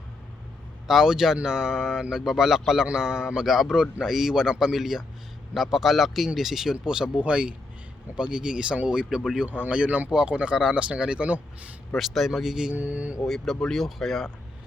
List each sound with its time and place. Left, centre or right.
0.9 s speech: centre
11.9 s speech: centre
12.7 s speech: centre
13.2 s speech: centre